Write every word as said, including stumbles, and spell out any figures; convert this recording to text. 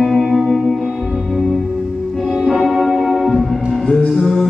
There's no